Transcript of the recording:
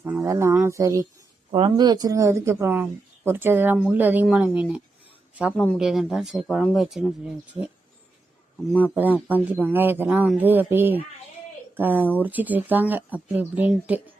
சொன்னதால் நானும் சரி குழம்பு வச்சுருங்க, எதுக்கு அப்புறம் பொரிச்சதெல்லாம் முள் அதிகமான மீன் சாப்பிட முடியாதுன்றால் சரி குழம்பு வச்சிருன்னு சொல்லியாச்சு. அம்மா அப்போ தான் உட்காந்து வெங்காயத்தெல்லாம் வந்து அப்படியே உரிச்சிட்டு இருக்காங்க அப்படி இப்படின்ட்டு.